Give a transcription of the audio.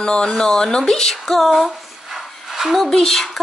No, no, Nubiško. Nubiško.